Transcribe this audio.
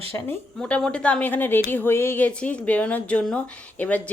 সমস্যা নেই। মোটামুটি তো আমি এখানে রেডি হয়েই গেছি বেরোনোর জন্য। এবার।